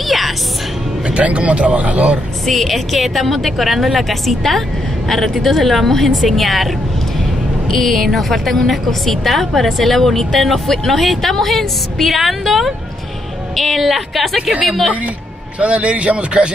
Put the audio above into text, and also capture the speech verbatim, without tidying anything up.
Días. Me traen como trabajador. Sí, es que estamos decorando la casita. A ratito se lo vamos a enseñar. Y nos faltan unas cositas para hacerla bonita. Nos, fui- nos estamos inspirando en las casas que vimos. Lady, saw that lady, she almost crashed.